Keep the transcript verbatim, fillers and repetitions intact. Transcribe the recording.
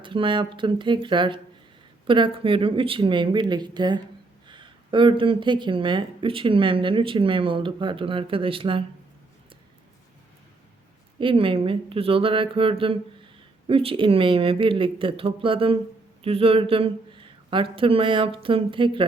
Arttırma yaptım. Tekrar bırakmıyorum. üç ilmeğimi birlikte ördüm. Tek ilmeğe üç ilmeğimden üç ilmeğim oldu, pardon arkadaşlar. İlmeğimi düz olarak ördüm. üç ilmeğimi birlikte topladım. Düz ördüm. Arttırma yaptım. Tekrar.